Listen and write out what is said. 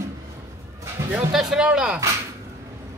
یو تش راوړه.